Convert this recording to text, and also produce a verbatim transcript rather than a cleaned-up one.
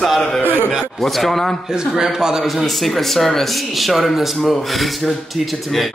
Out of it right now. What's going on? His grandpa that was in the Secret Service showed him this move, and he's gonna teach it to me.